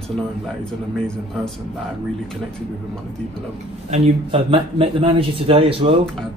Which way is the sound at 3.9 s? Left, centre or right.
Right.